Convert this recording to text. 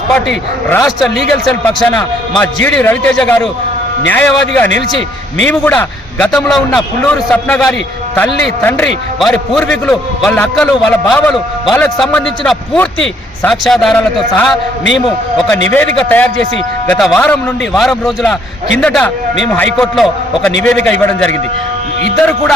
Party రాష్ట్ర legal cell పక్షాన మా జీడి రవితేజ గారు న్యాయవాదిగా నిలిచి మేము కూడా గతంలో ఉన్న పుల్లూరు స్వప్న గారి తల్లి, తండ్రి, వారి పూర్వీకులు, వాళ్ళ అక్కలు, వాళ్ళ బావలు, వాళ్ళకు సంబంధించిన పూర్తి సాక్ష్యాధారాలతో సహా మేము ఒక నివేదిక తయారు చేసి గత వారం నుండి వారం రోజుల కిందట మేము హైకోర్టులో ఒక నివేదిక ఇవ్వడం జరిగింది. ఇద్దరు కూడా.